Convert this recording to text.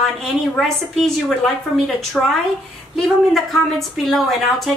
On any recipes you would like for me to try, leave them in the comments below and I'll take